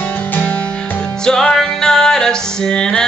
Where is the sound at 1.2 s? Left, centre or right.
Centre.